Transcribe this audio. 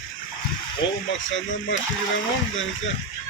Oğlum bak, senden başka giren var mı denize?